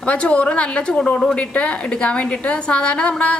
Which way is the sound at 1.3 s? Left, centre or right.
Left.